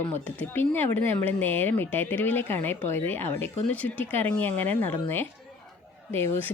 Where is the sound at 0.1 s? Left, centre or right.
Left.